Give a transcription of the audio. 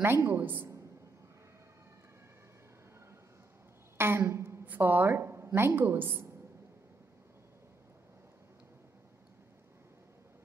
Mangoes. M for mangoes.